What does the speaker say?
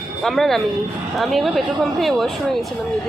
আমরা নামিনি, আমি একবার পেট্রোল পাম্পে ওয়াশরুমে গেছিলাম যদি।